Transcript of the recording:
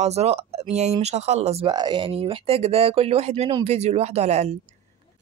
عذراء، يعني مش هخلص بقى، يعني محتاج ده كل واحد منهم فيديو لوحده على الأقل.